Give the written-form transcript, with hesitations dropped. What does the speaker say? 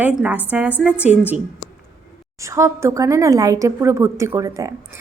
রাস্তায় রাস্তায় না চেঞ্জিং, সব দোকানে না লাইটে পুরো ভর্তি করে দেয়।